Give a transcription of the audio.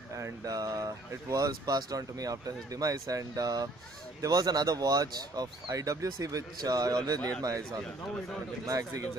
And it was passed on to me after his demise. And there was another watch of IWC which I always laid my eyes on in magazines.